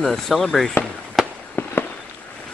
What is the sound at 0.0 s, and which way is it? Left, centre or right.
Speech, centre.